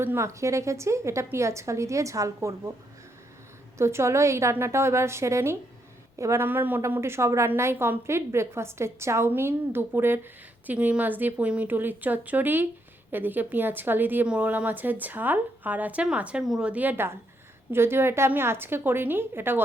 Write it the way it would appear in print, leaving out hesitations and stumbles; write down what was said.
মাখিয়ে রেখেছি, এটা পেঁয়াজকালি দিয়ে ঝাল করব। তো চলো এই রান্নাটাও এবার সেরে নিই। এবার আমার মোটামুটি সব রান্নাই কমপ্লিট। ব্রেকফাস্টের চাউমিন, দুপুরের চিংড়ি মাছ দিয়ে পুঁইমিটুলির চচ্চড়ি, এদিকে পেঁয়াজকালি দিয়ে মোরলা মাছের ঝাল, আর আছে মাছের মুড়ো দিয়ে ডাল। যদিও এটা আমি আজকে করিনি, এটা।